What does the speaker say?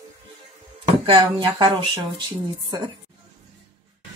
Какая у меня хорошая ученица.